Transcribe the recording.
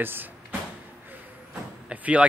I feel like